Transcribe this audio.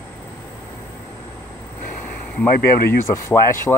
Might be able to use a flashlight.